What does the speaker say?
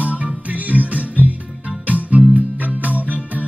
(no speech)